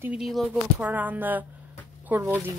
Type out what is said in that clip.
DVD logo card on the portable DVD.